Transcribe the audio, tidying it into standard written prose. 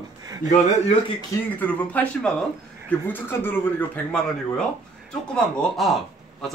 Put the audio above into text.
이거는 이렇게 긴 두릅은 80만원, 이렇게 뭉툭한 두릅은 이거 100만원이고요. 조그만 거, 아 맞아.